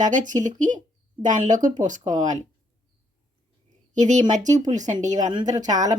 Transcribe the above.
లాగా చిలికి దానిలోకి పోసుకోవాలి. ఇది మజ్జిగ పులుసు అండి. ఇవి అందరూ చాలా.